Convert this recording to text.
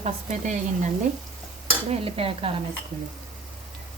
పసుపు అయితే వేగిందండి. ఇప్పుడు ఎల్లిపాయ కారం వేసుకుందాం.